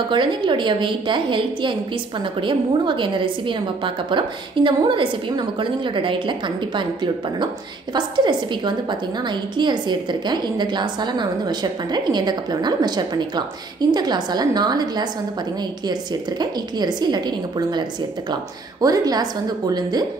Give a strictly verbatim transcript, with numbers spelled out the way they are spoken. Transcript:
குழந்தைங்களுடைய வெயிட்டை ஹெல்த்தியாக இன்க்ரீஸ் பண்ணக்கூடிய மூணு வகையான ரெசிபியை நம்ம பார்க்க போகிறோம். இந்த மூணு ரெசிபியும் நம்ம குழந்தைங்களோட டயட்டில் கண்டிப்பாக இன்க்ளூட் பண்ணணும். ஃபஸ்ட்டு ரெசிபிக்கு வந்து பார்த்திங்கன்னா நான் இட்லி அரிசி எடுத்திருக்கேன். இந்த கிளாஸால் நான் வந்து மெஷர் பண்ணுறேன். நீங்கள் எந்த கப்பில் வேணாலும் மெஷர் பண்ணிக்கலாம். இந்த கிளாஸால் நாலு கிளாஸ் வந்து பார்த்திங்கன்னா இட்லி அரிசி எடுத்திருக்கேன். இட்லி அரிசி இல்லாட்டி நீங்கள் புழுங்கல் அரிசி எடுத்துக்கலாம். ஒரு கிளாஸ் வந்து உளுந்து,